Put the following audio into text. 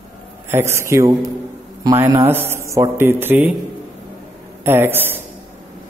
X cube minus 43x.